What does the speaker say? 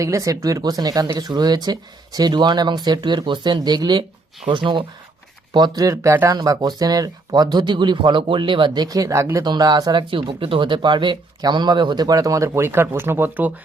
দেখলে সেট 2 এর কোশ্চেন এখান থেকে শুরু হয়েছে। সেট 1 এবং সেট 2 এর কোশ্চেন দেখলে, প্রশ্নপত্রের প্যাটার্ন বা কোশ্চেনের পদ্ধতিগুলি ফলো করলে বা দেখে রাখলে তোমরা আশা রাখছি উপকৃত হতে পারবে। কেমনভাবে হতে পারে তোমাদের পরীক্ষার প্রশ্নপত্র।